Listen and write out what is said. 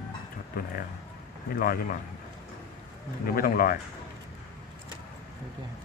ช็อตตัวไหนอ่ะไม่ลอยขึ้นมา หรือไม่ต้องลอย ไม่ได้